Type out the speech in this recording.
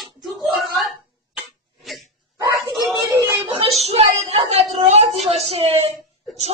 تو قرآن وقتی که می‌ری می‌خوای شوهرت ازت راضی باشه.